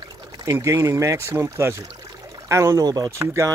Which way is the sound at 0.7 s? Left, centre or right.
Right.